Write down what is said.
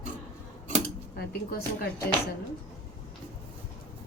Piping కోసం cut చేశాను.